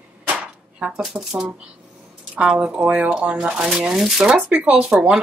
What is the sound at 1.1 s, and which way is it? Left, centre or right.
Speech, centre.